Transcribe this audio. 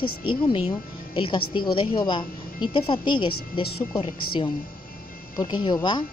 Hijo mío, el castigo de Jehová, ni te fatigues de su corrección, porque Jehová